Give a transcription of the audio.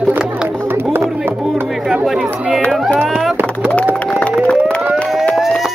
Бурных-бурных аплодисментов.